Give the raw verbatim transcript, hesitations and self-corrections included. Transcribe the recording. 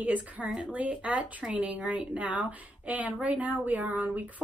He is currently at training right now, and right now we are on week four.